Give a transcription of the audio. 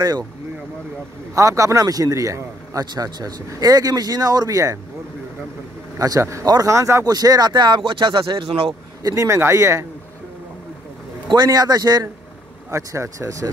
रहे हो? नहीं, हमारी अपनी। आपका अपना मशीनरी है? हाँ। अच्छा, एक ही मशीन है और भी है? और भी है, डंपर। अच्छा, और खान साहब को शेर आता है आपको? अच्छा सा शेर सुनाओ, इतनी महंगाई है। कोई नहीं आता शेर? अच्छा।